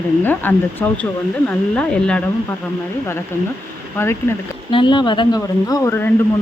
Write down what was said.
அந்த சௌச்சௌ வந்து நல்லா எல்லா இடமும் படுற மாதிரி வதக்குங்க. வதக்கினதுக்கு நல்லா வதங்க விடுங்க. ஒரு 2-3.